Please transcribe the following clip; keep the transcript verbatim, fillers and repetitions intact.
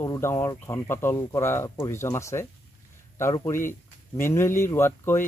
সৰু ডাঙৰ ঘন পাতল কৰা প্ৰভিজন আছে। তাৰোপৰি মেনুৱেলি ৰোৱাতকৈ।